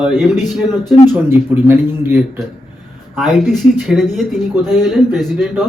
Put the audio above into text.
MD ছিলেন হচ্ছেন Sanjeev Puri, managing director. ITC ছেড়ে দিয়ে তিনি কোথায় এলেন? President of